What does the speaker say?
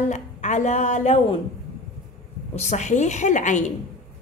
على لون وصحيح العين.